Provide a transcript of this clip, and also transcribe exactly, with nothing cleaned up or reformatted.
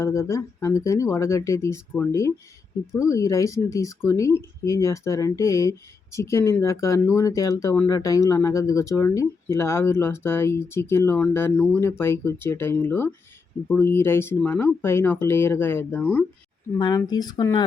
కదా, అందుకని వడగట్టే తీసుకోండి. ఇప్పుడు ఈ రైస్ని తీసుకొని ఏం చేస్తారంటే, చికెన్ ఇందాక నూనె తేలుతూ ఉండే టైంలో అన్నా కదా, ఇదిగో చూడండి ఇలా ఆవిర్లు వస్తాయి. ఈ చికెన్లో ఉండ నూనె పైకి వచ్చే టైంలో ఇప్పుడు ఈ రైస్ని మనం పైన ఒక లేయర్గా వేద్దాము. మనం తీసుకున్న.